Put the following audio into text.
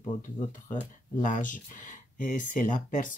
De votre l'âge. Et c'est la personne.